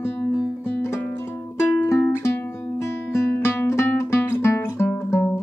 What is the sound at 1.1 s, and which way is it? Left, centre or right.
Music, left.